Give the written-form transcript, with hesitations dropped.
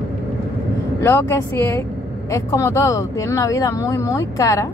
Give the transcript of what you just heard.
Lo que sí es como todo, tiene una vida muy, muy cara.